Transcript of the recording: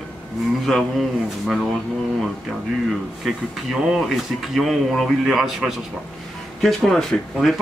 Nous avons malheureusement perdu quelques clients et ces clients ont envie de les rassurer ce soir. Qu'est-ce qu'on a fait? On n'est pas